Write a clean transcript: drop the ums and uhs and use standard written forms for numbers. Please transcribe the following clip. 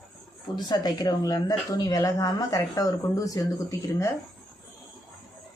புதுசாக தைக்கிறவங்களா இருந்தால் துணி விலகாமல் கரெக்டாக ஒரு குண்டூசி வந்து குத்திக்கிறங்க.